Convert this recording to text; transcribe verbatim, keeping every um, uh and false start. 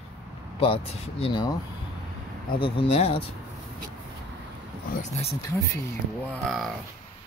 But, you know, other than that, oh, it's nice and comfy. Wow.